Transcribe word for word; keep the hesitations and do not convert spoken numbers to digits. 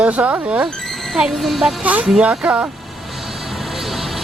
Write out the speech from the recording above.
Jeża, nie? Tak, zumbata. Świniaka.